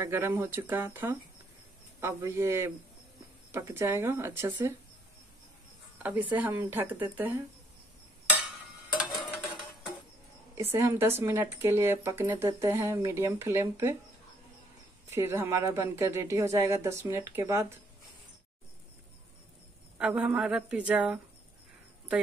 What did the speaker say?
गर्म हो चुका था, अब ये पक जाएगा अच्छे से। अब इसे हम ढक देते हैं। इसे हम 10 मिनट के लिए पकने देते हैं मीडियम फ्लेम पे। फिर हमारा बनकर रेडी हो जाएगा 10 मिनट के बाद। अब हमारा पिज़्ज़ा।